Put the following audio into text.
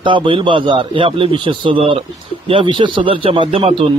बैल बाजार हे आपले विशेष सदर. या विशेष सदरच्या माध्यमातून.